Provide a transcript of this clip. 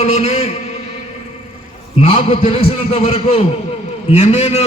నాకు తెలిసినంత వరకు ఎంఏ.